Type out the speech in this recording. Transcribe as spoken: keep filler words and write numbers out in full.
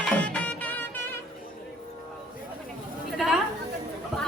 ఇక్కడ.